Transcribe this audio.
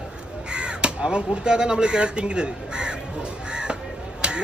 அவன் கொடுத்தாதான் நம்மளுக்கு கிடையாது திங்கிறது.